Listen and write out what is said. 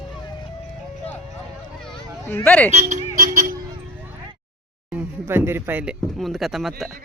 ಬರ್ರಿ. ಬಂದಿರಿಪ್ಪ ಇಲ್ಲಿ ಮುಂದಕತ್ತ ಮತ್ತೆ.